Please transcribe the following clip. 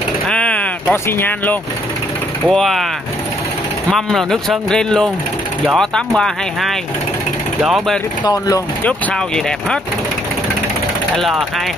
À, có xi nhan luôn. Wow, mâm là nước sơn rin luôn, vỏ 8322, vỏ Bridgestone luôn, trước sau gì đẹp hết. L2.